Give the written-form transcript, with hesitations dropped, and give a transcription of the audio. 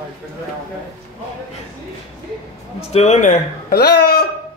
It's still in there. Hello?